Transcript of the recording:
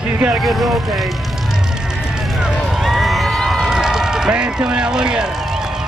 She's got a good roll cage. Man coming out, look at it.